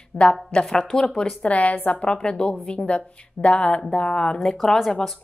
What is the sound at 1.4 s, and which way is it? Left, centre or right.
Speech, left.